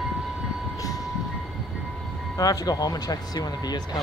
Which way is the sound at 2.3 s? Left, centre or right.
Left.